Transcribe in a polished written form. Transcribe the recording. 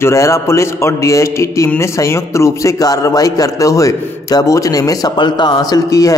Jurhara police और DST team ने संयुक्त रूप से कार्रवाई करते हुए दबोचने में सफलता हासिल की है।